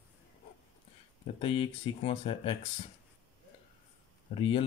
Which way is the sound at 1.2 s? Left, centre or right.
Left.